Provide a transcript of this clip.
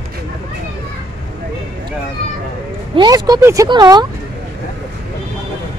ये इसको पीछे करो।